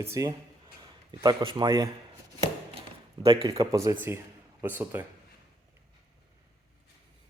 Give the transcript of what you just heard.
І також має декілька позицій висоти.